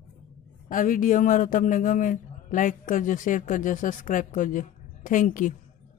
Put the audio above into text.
આ વિડીયો અમારો તમને ગમે લાઈક કરજો, શેર કરજો, સબસ્ક્રાઈબ કરજો. Thank you.